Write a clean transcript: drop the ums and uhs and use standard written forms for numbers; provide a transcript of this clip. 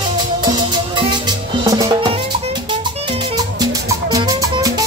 (no speech)